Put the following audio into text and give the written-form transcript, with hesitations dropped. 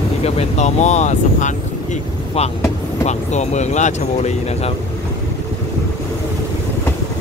นี่ก็เป็นตอม่อสะพานขึงอีกฝั่งตัวเมืองราชบุรีนะครับ